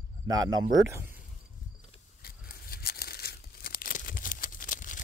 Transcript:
Not numbered.